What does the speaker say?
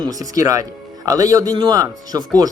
У сільській раді. Але є один нюанс, що в кожному